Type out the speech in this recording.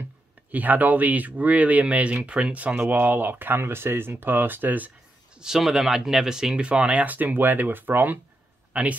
He had all these really amazing prints on the wall, or canvases and posters. Some of them I'd never seen before, and I asked him where they were from, and he